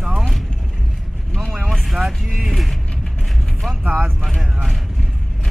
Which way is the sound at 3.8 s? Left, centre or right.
Right.